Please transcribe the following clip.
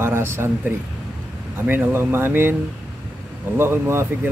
Para santri. Amin Allahumma amin. Wallahul muwaffiq.